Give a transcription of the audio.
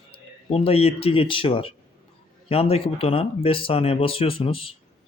Bunda yetki geçişi var. Yandaki butona 5 saniye basıyorsunuz.